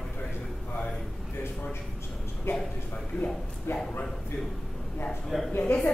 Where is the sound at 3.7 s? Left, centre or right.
Left.